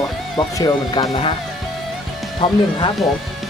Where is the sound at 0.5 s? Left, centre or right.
Centre.